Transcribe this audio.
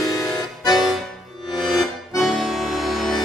(no speech)